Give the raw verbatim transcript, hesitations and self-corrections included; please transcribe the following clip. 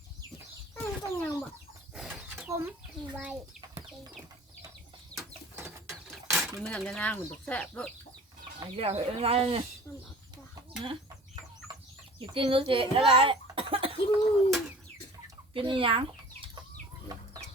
มันเป็นยังบอก ผมไว้ มันไม่ทำจะนั่งมันตกแซ่บด้วย ไอ้เหี้ยเห็นอะไรเนี่ย ฮะ สิกินหรือสิอะไร กิน กินอีหยัง